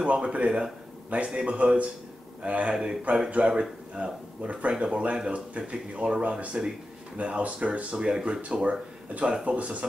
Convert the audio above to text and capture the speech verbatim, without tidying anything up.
Wrong with Pereira. Nice neighborhoods. I had a private driver, uh, one a friend of Orlando's, to take me all around the city and the outskirts, so we had a great tour. I try to focus on some.